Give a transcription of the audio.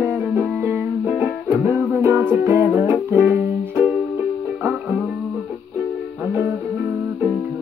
Better man, moving on to better things. Uh-oh, I love her because.